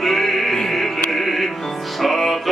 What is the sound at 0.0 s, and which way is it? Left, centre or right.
Music, centre.